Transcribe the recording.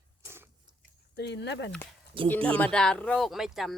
ตีนนะบัด กิน กินธรรมดาโรคไม่จำ